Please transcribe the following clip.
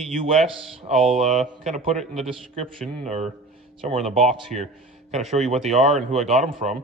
I'll kind of put it in the description or somewhere in the box here, kind of show you what they are and who I got them from.